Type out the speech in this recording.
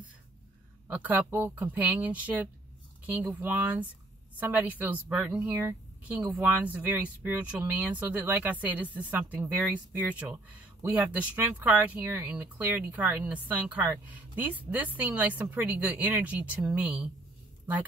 A couple, companionship, King of Wands. Somebody feels burdened here. King of Wands, a very spiritual man. So that, like I said, this is something very spiritual. We have the Strength card here and the Clarity card and the Sun card. This seemed like some pretty good energy to me. Like